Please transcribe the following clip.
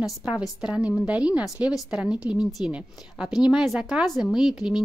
С правой стороны мандарины, а с левой стороны клементины. Принимая заказы, мы клементины.